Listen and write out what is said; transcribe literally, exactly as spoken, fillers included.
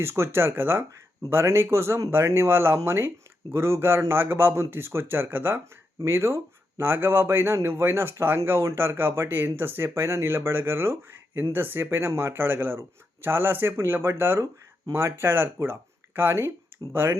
తీసుకొచ్చారు కదా, భరణి కోసం భరణి వాళ్ళ అమ్మని గురువుగారు నాగబాబుని తీసుకొచ్చారు కదా. మీరు నాగబాబు అయినా నువ్వైనా స్ట్రాంగ్గా ఉంటారు కాబట్టి ఎంతసేపు అయినా నిలబడగలరు, ఎంతసేపు అయినా మాట్లాడగలరు. చాలాసేపు నిలబడ్డారు, మాట్లాడారు కూడా. కానీ భరణి.